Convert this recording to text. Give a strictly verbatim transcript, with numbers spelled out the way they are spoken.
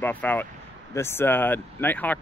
Buff out. This uh, Nighthawk.